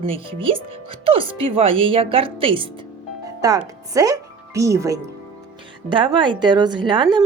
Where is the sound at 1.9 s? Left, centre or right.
Centre.